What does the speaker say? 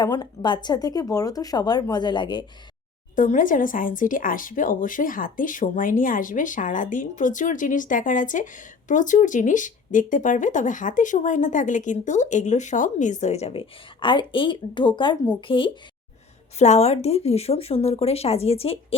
যেমন বাচ্চা থেকে বড় তো সবার মজা লাগে। তোমরা যারা সায়েন্স সিটি আসবে অবশ্যই হাতে সময় নিয়ে আসবে, সারাদিন প্রচুর জিনিস দেখার আছে, প্রচুর জিনিস দেখতে পারবে। তবে হাতে সময় না থাকলে কিন্তু এগুলো সব মিস হয়ে যাবে। আর এই ঢোকার মুখেই ফ্লাওয়ার দিয়ে ভীষণ সুন্দর করে সাজিয়েছে।